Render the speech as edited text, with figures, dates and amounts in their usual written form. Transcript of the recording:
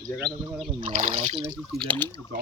জায়গাটা তোমার এখন নরম আছে নাকি কি জানি।